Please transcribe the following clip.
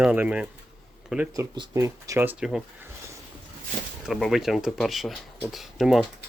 Зняли ми колектор впускний, часть його. Треба витягнути перше. От нема.